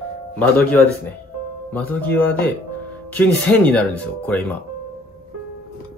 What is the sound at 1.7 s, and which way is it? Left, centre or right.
Speech, centre.